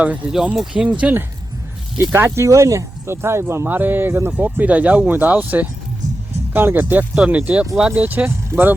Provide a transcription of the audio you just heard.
આવે છે. જો અમુક હિંગ છે ને એ કાચી હોય ને તો થાય, પણ મારે ઘરનું કોપીરાઈ જવું હોય તો આવશે, કારણ કે ટ્રેક્ટરની ટેપ વાગે છે, બરોબર.